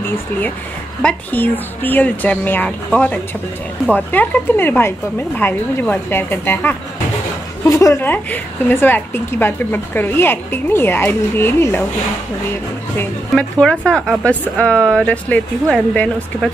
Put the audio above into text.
इसलिए, but he is real gem यार, बहुत अच्छा बच्चा है, बहुत प्यार करते मेरे भाई को, मेरे भाई भी मुझे बहुत प्यार करता है। हाँ बोल रहा है तुम्हें सब एक्टिंग की बातें मत करो, ये एक्टिंग नहीं है। I really love him, really really. मैं थोड़ा सा बस रेस्ट लेती हूँ एंड then उसके बाद।